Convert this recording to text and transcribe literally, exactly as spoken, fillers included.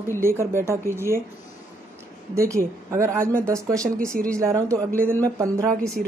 लेकर बैठा कीजिए। देखिए, अगर आज मैं दस क्वेश्चन की सीरीज़ ला रहा हूँ तो अगले दिन मैं पंद्रह की सीरीज।